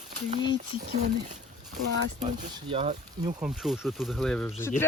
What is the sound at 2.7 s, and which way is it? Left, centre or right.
Speech, right.